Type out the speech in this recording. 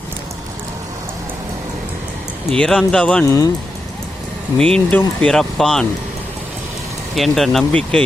இறந்தவன் மீண்டும் பிறப்பான் என்ற நம்பிக்கை.